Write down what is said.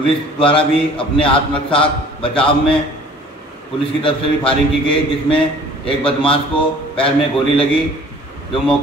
Police द्वारा भी अपने आत्मरक्षा बचाव में पुलिस की तरफ से भी फायरिंग की गई, जिसमें एक बदमाश को पैर में गोली लगी, जो।